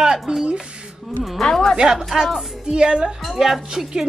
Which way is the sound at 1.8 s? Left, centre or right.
Centre.